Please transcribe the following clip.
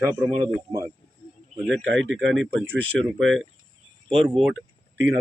मोठ्या प्रमाणात हुकमात, म्हणजे काही ठिकाणी 2500 रुपये पर वोट, 3.